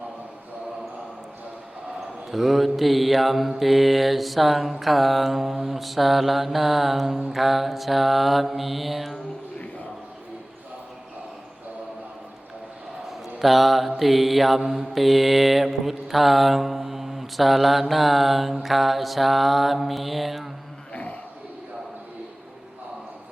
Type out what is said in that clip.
Dutiyampi saṅghaṃ saraṇaṃ gacchāmi. Tatiyampi buddhaṃ saraṇaṃ gacchāmi.